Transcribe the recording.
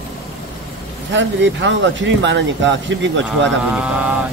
사람들이 방어가 기름이 많으니까 기름진 걸 좋아하다 보니까.